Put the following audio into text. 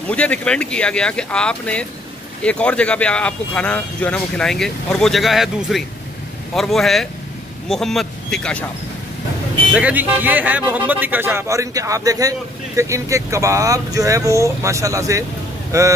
मुझे रिकमेंड किया गया कि आपने एक और जगह पे आपको खाना जो है ना वो खिलाएंगे, और वो जगह है दूसरी, और वो है मोहम्मद टिक्का शॉप। देखें जी, ये है मोहम्मद टिक्का शॉप, और इनके आप देखें कि इनके कबाब जो है वो माशाल्लाह से।